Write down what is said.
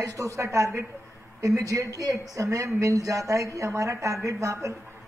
तो उसका target immediately हमें मिल जाता है कि हमारा टारगेट वहां पर।